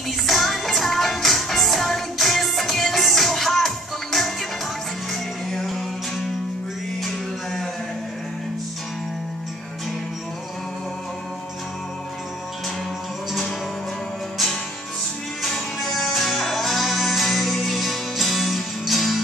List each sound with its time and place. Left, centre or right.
0.3 s music: centre
15.4 s music: centre